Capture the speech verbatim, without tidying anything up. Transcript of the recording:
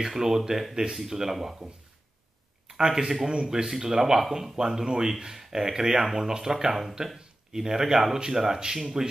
Cloud del sito della Wacom. Anche se comunque il sito della Wacom, quando noi eh, creiamo il nostro account, in regalo ci darà cinque.